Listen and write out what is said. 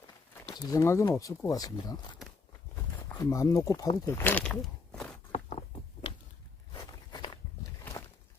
제 생각에는 없을 것 같습니다. 마음 놓고 파도 될 것 같아요.